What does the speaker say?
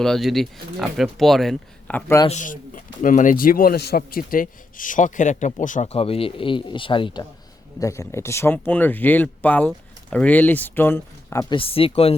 যদি আপনি পরেন, আপনার মানে জীবনের সবচেয়ে শখের একটা পোশাক হবে এই শাড়িটা। দেখেন, এটা সম্পূর্ণ রিয়েল পাল, রিয়েল স্টোন, আপনি সিকোয়েন্স।